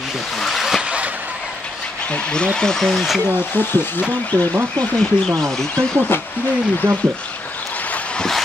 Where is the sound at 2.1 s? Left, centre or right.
Centre.